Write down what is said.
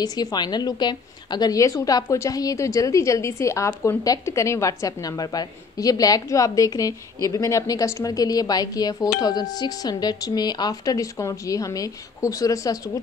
इसकी final look है। अगर ये सूट आपको चाहिए तो जल्दी जल्दी से आप कॉन्टैक्ट करें व्हाट्सएप नंबर पर। ये ब्लैक जो आप देख रहे हैं ये भी मैंने अपने कस्टमर के लिए बाय किया है 4600 में आफ्टर डिस्काउंट। ये हमें खूबसूरत सा सूट।